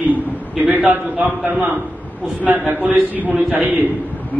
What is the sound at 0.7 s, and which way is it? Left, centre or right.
A man's voice, right.